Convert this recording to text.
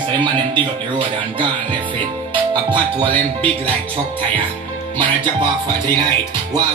So the man them dig up the road and gone left it. A pothole them big like truck tire. Man I drop off at the night. Walk.